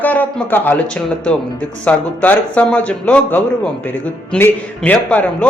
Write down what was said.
సకారాత్మక ఆలోచనలతో ముందుకు సాగుతారు. సమాజంలో గౌరవం పెరుగుతుంది. వ్యాపారంలో